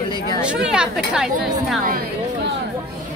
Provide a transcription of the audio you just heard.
Three appetizers now.